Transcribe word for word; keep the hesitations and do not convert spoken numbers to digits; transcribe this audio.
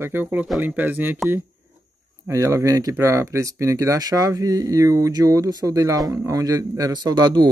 Aqui eu coloquei ela em pezinho aqui. Aí ela vem aqui pra, pra esse pino aqui da chave e o diodo eu soldei lá onde era soldado o outro.